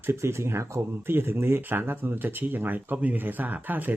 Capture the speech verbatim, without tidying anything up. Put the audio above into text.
สิบสี่ สิงหาคมที่จะถึงนี้ศาลรัฐธรรมนูญจะชี้อย่างไรก็ไม่มีใครทราบถ้าเศรษ